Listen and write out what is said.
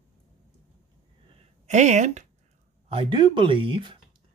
And I do believe